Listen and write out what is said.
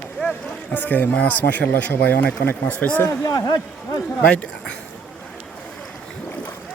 আজকে মাছ মাশাআল্লাহ সবাই অনেক অনেক মাছ পাইছে ভাই।